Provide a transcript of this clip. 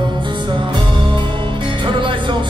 Turn the lights on.